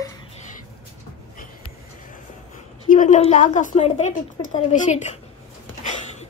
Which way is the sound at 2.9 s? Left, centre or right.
Left.